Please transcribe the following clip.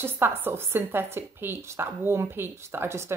Just that sort of synthetic peach, that warm peach that I just don't